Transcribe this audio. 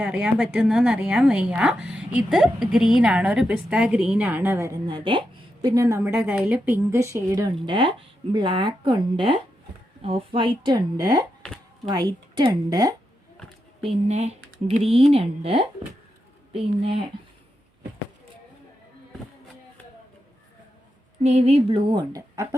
അറിയാൻ പറ്റുന്നതെന്ന് അറിയാൻ വയ്യ. ഇത് ഗ്രീനാണ്, ഒരു പിസ്ത ഗ്രീനാണ് വരുന്നത്. പിന്നെ നമ്മുടെ കയ്യിൽ പിങ്ക് ഷെയ്ഡുണ്ട്, ബ്ലാക്ക് ഉണ്ട്, ഓഫ് വൈറ്റ് ഉണ്ട്, വൈറ്റ് ഉണ്ട്, പിന്നെ ഗ്രീൻ ഉണ്ട്, പിന്നെ നേവി ബ്ലൂ ഉണ്ട്. അപ്പോൾ